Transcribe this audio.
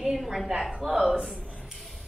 Hayden weren't that close.